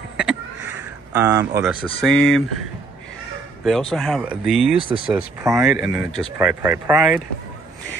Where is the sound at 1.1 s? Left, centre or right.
Centre.